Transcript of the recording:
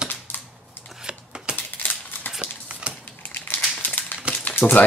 So, vielleicht.